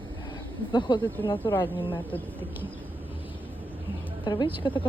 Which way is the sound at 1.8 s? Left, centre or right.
Left.